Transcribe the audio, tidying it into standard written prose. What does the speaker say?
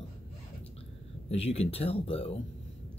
As you can tell, though,